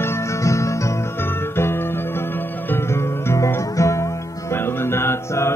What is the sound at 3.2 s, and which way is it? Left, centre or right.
Music, left.